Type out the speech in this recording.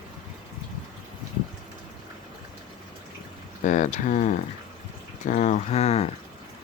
8595